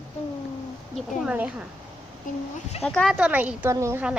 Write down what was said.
หยิบขึ้นมาเลยค่ะ แล้วก็ตัวไหนอีกตัวหนึ่งคะ